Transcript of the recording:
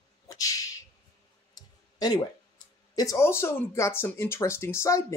Anyway, it's also got some interesting side